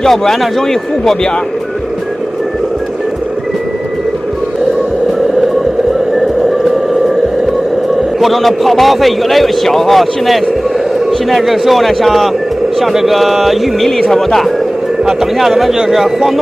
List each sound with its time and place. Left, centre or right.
0.0 s speech: centre
6.1 s a sound: centre
8.2 s a man's voice: centre
15.0 s a man's voice: centre